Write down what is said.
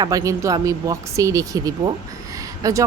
আবার কিন্তু আমি বক্সেই রেখে দিব।